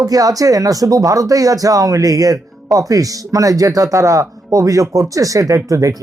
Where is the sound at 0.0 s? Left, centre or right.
Right.